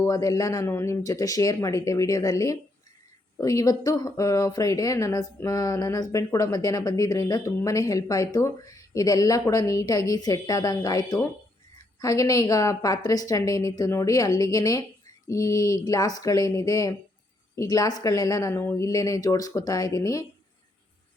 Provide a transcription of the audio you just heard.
ಅದೆಲ್ಲ ನಾನು ನಿಮ್ಮ ಜೊತೆ ಶೇರ್ ಮಾಡಿದ್ದೆ ವಿಡಿಯೋದಲ್ಲಿ. ಇವತ್ತು ಫ್ರೈಡೇ, ನನ್ನ ಹಸ್ಬೆಂಡ್ ಕೂಡ ಮಧ್ಯಾಹ್ನ ಬಂದಿದ್ದರಿಂದ ತುಂಬಾ ಹೆಲ್ಪ್ ಆಯಿತು. ಇದೆಲ್ಲ ಕೂಡ ನೀಟಾಗಿ ಸೆಟ್ ಆದಂಗೆ ಆಯಿತು. ಹಾಗೆಯೇ ಈಗ ಪಾತ್ರೆ ಸ್ಟ್ಯಾಂಡ್ ಏನಿತ್ತು ನೋಡಿ, ಅಲ್ಲಿಗೆ ಈ ಗ್ಲಾಸ್ಗಳೇನಿದೆ, ಈ ಗ್ಲಾಸ್ಗಳನ್ನೆಲ್ಲ ನಾನು ಇಲ್ಲೇ ಜೋಡಿಸ್ಕೊತಾ ಇದ್ದೀನಿ.